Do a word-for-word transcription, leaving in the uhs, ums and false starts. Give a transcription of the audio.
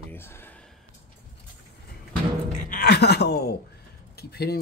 Ow! Keep hitting.